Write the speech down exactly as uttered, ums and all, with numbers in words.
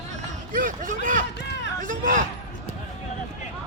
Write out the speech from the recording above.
계속 봐! 계속 봐!